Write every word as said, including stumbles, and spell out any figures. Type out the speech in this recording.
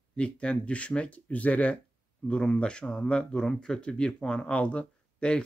Ligden düşmek üzere durumda şu anda. Durum kötü, bir puan aldı. Belki.